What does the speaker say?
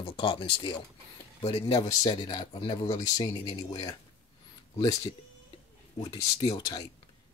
Carbon steel, but it never said it. I've never really seen it anywhere listed with the steel type.